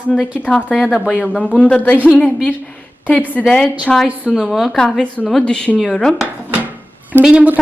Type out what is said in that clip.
Altındaki tahtaya da bayıldım. Bunda da yine bir tepside çay sunumu, kahve sunumu düşünüyorum. Benim bu